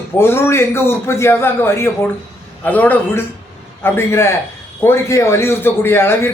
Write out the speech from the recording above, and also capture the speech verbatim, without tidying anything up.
பொருள் எங்கே உற்பத்தி ஆகுதோ அங்கே வரியை போடு, அதோட விடு அப்படிங்கிற கோரிக்கையை வலியுறுத்தக்கூடிய அளவிற்கு.